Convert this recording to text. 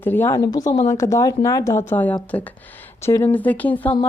Yani bu zamana kadar nerede hata yaptık? Çevremizdeki insanlar